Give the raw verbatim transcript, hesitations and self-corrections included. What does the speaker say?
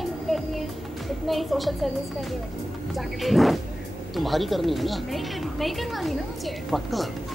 करनी है, इतना ही सोशल सर्विस कर रहे हो, जाके दे दो। तुम्हारी करनी है ना? नहीं कर, नहीं करवानी ना मुझे। पक्का?